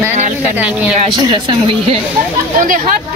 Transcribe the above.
मैंने करने की आज रस्म हुई है।